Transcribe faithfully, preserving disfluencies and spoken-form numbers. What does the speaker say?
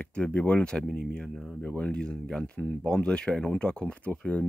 Wir wollen uns halt minimieren. Ne? Wir wollen diesen ganzen, warum soll ich für eine Unterkunft so viel